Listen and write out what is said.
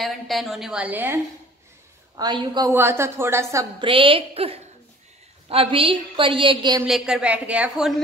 11:10 होने वाले हैं। आयु का हुआ था थोड़ा सा ब्रेक अभी, पर ये गेम लेकर बैठ गया फोन में।